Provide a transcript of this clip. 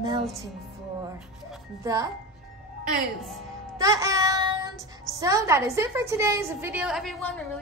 Melting floor. The end. The end. So that is it for today's video, everyone. We really